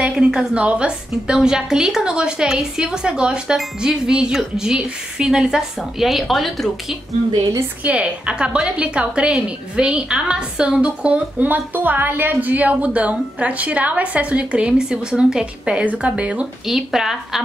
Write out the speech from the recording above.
Técnicas novas, então já clica no gostei aí se você gosta de vídeo de finalização. E aí olha o truque, um deles que é: acabou de aplicar o creme, vem amassando com uma toalha de algodão pra tirar o excesso de creme se você não quer que pese o cabelo e pra